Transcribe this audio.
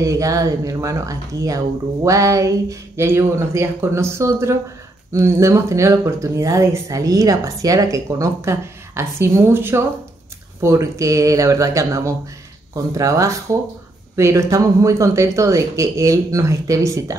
Llegada de mi hermano aquí a Uruguay, ya llevo unos días con nosotros. No hemos tenido la oportunidad de salir a pasear, a que conozca así mucho, porque la verdad que andamos con trabajo, pero estamos muy contentos de que él nos esté visitando.